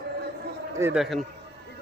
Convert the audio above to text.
এই দেখেন।